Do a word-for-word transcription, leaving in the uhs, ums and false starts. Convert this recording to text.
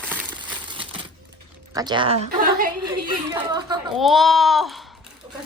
가자. 우와.